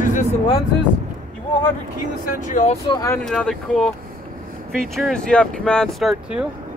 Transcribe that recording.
Resistant lenses. You will have your keyless entry also, and another cool feature is you have command start too.